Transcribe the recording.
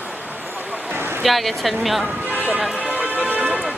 Gel geçelim ya. Dönelim.